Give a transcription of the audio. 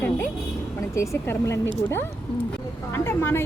అంటే మనం చేసే కర్మలన్నీ కూడా అంటే మన.